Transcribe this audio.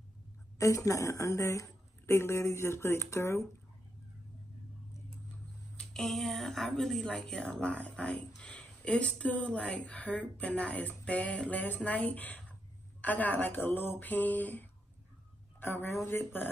It's nothing under. They literally just put it through. And I really like it a lot. Like, it's still like hurt, but not as bad. Last night, I got like a little pain around it, but